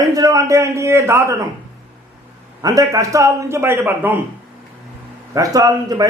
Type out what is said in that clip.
తరించడం అంటే ఏంటి? దాటడం అంటే కష్టాల నుంచి బయటపడడం. కష్టాల నుంచి.